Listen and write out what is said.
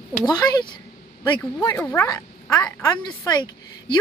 What? Like, what? Right? I'm just like, you.